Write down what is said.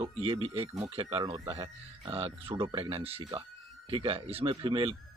तो ये भी एक मुख्य कारण होता है सूडो प्रेगनेंसी का, ठीक है। इसमें फीमेल